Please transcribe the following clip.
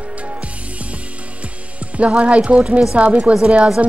Lahore high court में साबिक वज़ीर आज़म।